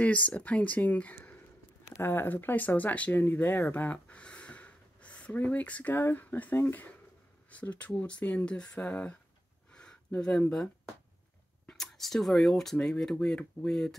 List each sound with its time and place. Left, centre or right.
0.0 s speech: centre
9.7 s a sound: centre
11.7 s speech: centre